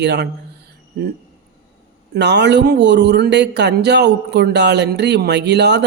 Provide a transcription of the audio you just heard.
நாளும் ஓர் உருண்டை கஞ்சா உட்கொண்டாலன்றி மகிழாத.